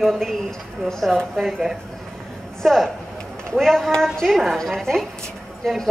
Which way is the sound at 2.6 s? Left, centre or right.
Centre.